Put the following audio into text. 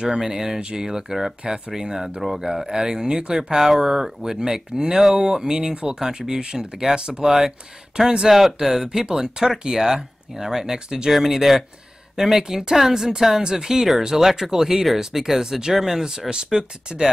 German Energy, look her up, Katharina Droga, adding the nuclear power would make no meaningful contribution to the gas supply. Turns out the people in Turkey, you know, right next to Germany there, they're making tons and tons of heaters, electrical heaters, because the Germans are spooked to death.